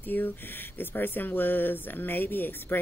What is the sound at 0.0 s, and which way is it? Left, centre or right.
Speech, left.